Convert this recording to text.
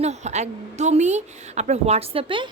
একদমই আপনার হোয়াটসঅ্যাপে।